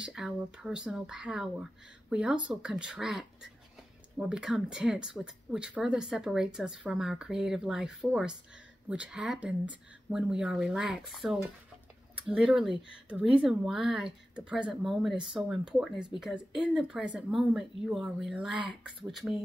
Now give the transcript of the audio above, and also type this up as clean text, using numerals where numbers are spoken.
Our personal power. We also contract or become tense, which further separates us from our creative life force, which happens when we are relaxed. So literally, the reason why the present moment is so important is because in the present moment, you are relaxed, which means